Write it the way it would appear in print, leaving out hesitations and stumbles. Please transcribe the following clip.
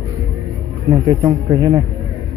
Nên tôi trong cái này.